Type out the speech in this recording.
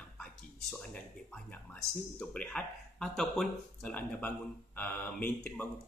Pagi. So anda lebih banyak masa untuk berehat, ataupun kalau anda bangun, maintain bangun.